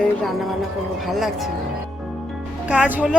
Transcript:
রান্না বান্না করবো, ভালো লাগছে না। কাজ হলো।